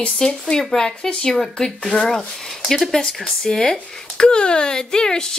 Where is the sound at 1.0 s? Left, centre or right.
Left.